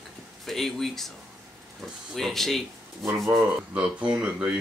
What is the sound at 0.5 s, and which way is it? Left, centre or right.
Speech, centre.